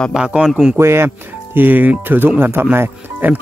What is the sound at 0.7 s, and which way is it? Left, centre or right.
Speech, right.